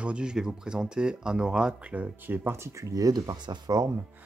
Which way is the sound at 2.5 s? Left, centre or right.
Right.